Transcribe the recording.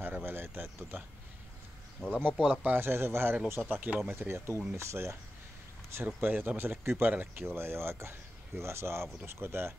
Härveleitä. Että noilla mopoilla pääsee sen vähän reilu 100 kilometriä tunnissa ja se rupeaa jo tämmöiselle kypärällekin olemaan jo aika hyvä saavutus, kun tää.